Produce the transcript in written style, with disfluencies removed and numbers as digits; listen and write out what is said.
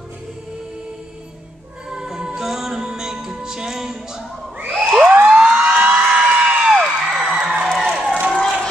I'm gonna make a change.